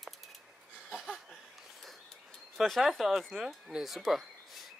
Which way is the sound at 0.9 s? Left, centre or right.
Centre.